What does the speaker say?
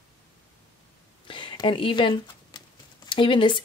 And even this